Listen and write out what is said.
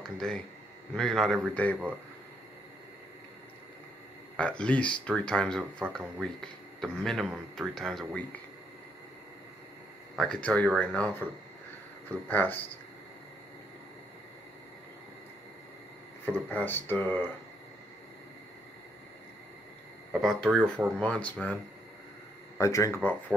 Fucking day. Maybe not every day, but at least 3 times a fucking week. The minimum 3 times a week. I could tell you right now, for the past about 3 or 4 months, man, I drink about 4.